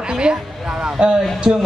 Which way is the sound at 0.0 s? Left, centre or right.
Right.